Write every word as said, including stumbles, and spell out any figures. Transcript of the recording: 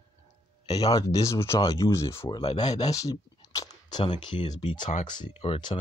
And y'all, this is what y'all use it for. Like that, that shit telling kids be toxic or telling.